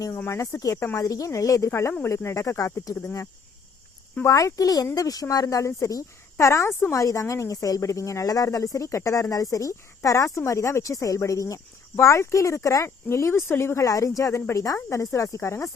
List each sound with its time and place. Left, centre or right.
0.3 s a woman's voice: left
4.3 s a woman's voice: left
6.9 s a woman's voice: left
13.8 s a woman's voice: left